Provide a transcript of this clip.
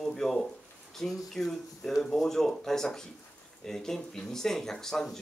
病緊急防除対策費、県費2130。